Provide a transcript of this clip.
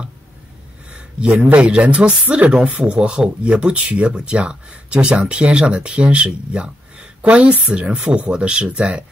因为人从死者中复活后，也不娶也不嫁，就像天上的天使一样。关于死人复活的事，在。